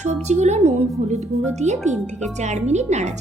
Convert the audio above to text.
সবজিগুলো নুন হলুদ গুঁড়ো দিয়ে 3 থেকে 4 মিনিট নাড়াচাড়া।